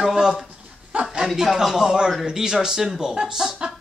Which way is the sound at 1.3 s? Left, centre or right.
Centre.